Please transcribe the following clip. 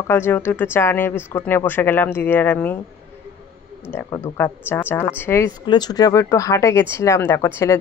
সকাল যেহেতু একটু চা নিয়ে বিস্কুট নিয়ে বসে গেলাম দিদি আর আমি। দেখো দু কাপ চা। ছেলে স্কুলে ছুটির পর একটু হাটে গেছিলাম। দেখো ছেলের।